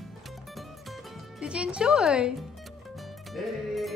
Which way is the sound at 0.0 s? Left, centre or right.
Centre.